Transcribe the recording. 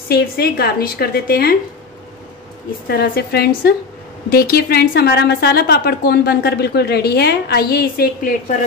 Save से garnish कर देते हैं इस तरह से फ्रेंड्स। देखिए फ्रेंड्स, हमारा मसाला पापड़ कोन बनकर बिल्कुल रेडी है। आइए इसे एक प्लेट पर।